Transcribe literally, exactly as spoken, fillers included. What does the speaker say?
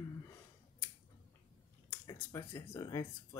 It's spicy, has a nice flavor.